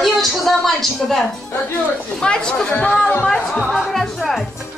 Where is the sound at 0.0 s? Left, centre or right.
Centre.